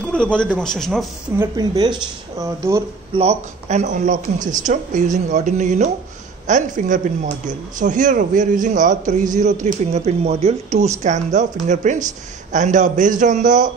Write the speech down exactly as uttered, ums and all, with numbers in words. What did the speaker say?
Welcome to the project demonstration of fingerprint based uh, door lock and unlocking system using Arduino Uno and fingerprint module. So here we are using R three zero three fingerprint module to scan the fingerprints, and uh, based on the